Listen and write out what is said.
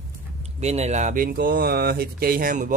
Pin này là pin của Hitachi ha, 14.